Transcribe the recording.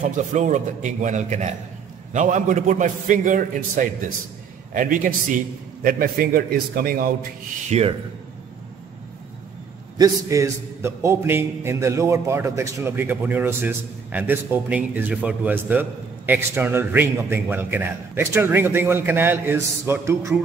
Forms the floor of the inguinal canal. Now I'm going to put my finger inside this, and we can see that my finger is coming out here. This is the opening in the lower part of the external oblique aponeurosis, and this opening is referred to as the external ring of the inguinal canal. The external ring of the inguinal canal is got two